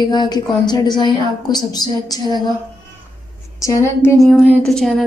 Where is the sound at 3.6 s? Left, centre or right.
Centre.